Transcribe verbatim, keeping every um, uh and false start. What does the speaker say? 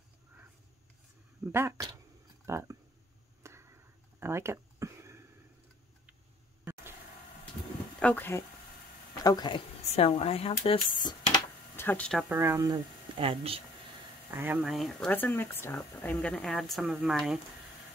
back, but I like it. Okay, okay, so I have this touched up around the edge. I have my resin mixed up. I'm gonna add some of my